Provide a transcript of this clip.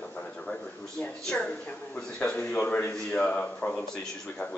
Manager, right? Yes. Sure. We've discussed with you already the problems, the issues we have.